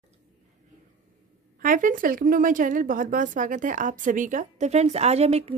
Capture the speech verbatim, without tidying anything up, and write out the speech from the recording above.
Hi friends, welcome to my channel. बहुत बहुत स्वागत है आप सभी का। तो फ्रेंड्स, आज हम एक